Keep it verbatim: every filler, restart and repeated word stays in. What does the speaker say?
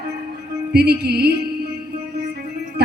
তিনি কি?